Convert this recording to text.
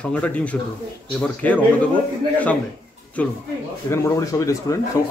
সঙ্গে একটা ডিম সেদ্ধ। এবার খেয়ে রওনা দেবো সামনে। চলুন, এখানে মোটামুটি সবই রেস্টুরেন্ট, সব।